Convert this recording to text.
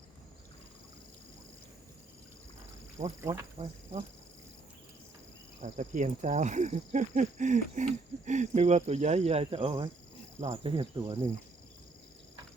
โอ๊ย โอ๊ย โอ๊ย โอ๊ย ปลาตะเพียนเจ้า นึกว่าตั๋วใหญ่ๆ เจ้า โอ๊ย รอดไปเหียตั๋วนึ่ง